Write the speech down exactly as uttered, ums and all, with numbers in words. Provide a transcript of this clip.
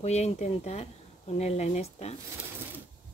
Voy a intentar ponerla en esta.